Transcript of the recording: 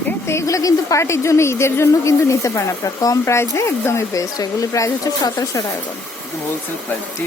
তো এগুলো কিন্তু পার্টির জন্য, ঈদের জন্য কিন্তু নিতে পারেন আপনারা, কম প্রাইসে একদমই বেস্ট। এগুলি প্রাইস হচ্ছে 1700 টাকা করে। একদম হোলসেল প্রাইস।